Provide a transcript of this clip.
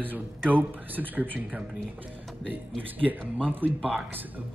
Is a dope subscription company that you get a monthly box of